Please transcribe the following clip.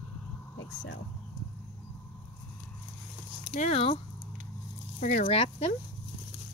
Like so. Now, we're going to wrap them.